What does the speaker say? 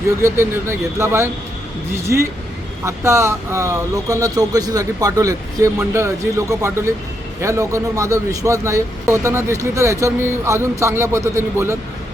योग्य ते निर्णय घेतला पाहिजे. जी जी आत्ता लोकांना चौकशीसाठी पाठवलेत, जे मंडळ जी लोकं पाठवलीत, ह्या लोकांवर माझा विश्वास नाही. होताना दिसली तर ह्याच्यावर मी अजून चांगल्या पद्धतीने बोलत.